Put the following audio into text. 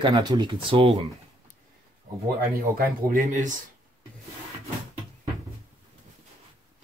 Natürlich gezogen. Obwohl eigentlich auch kein Problem ist.